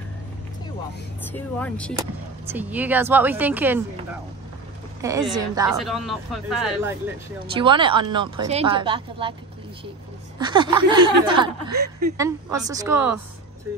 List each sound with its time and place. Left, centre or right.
1.3 s speech: centre
2.0 s speech: centre
5.3 s speech: centre
5.7 s speech: centre
7.5 s speech: centre
10.4 s speech: centre